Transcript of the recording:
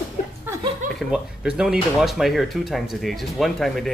There's no need to wash my hair 2 times a day, just one time a day.